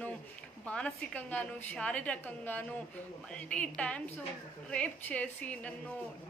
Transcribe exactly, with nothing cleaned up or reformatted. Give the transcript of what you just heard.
మానసికంగాను శారీరకంగాను multi times rape చేసి నన్ను.